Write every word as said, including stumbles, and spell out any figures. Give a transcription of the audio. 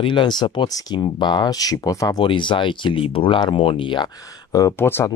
Însă pot schimba și pot favoriza echilibrul, armonia, pot să aducă.